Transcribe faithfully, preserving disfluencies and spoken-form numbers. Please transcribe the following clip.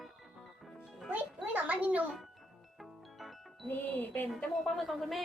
อุ้ยอุ้ยหนมมากินนม นี่เป็นจมูกปลาหมึกของคุณแม่